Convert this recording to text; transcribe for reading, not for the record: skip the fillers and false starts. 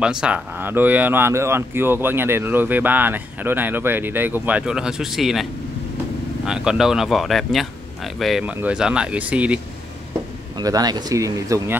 Bán xả đôi loa nữa Onkyo các bác nha, đây là đôi V3 này. Đôi này nó về thì đây có vài chỗ nó hơi chút xi này. Đấy, còn đâu là vỏ đẹp nhá. Đấy, về mọi người dán lại cái xi đi. Mọi người dán lại cái xi thì mình dùng nhá.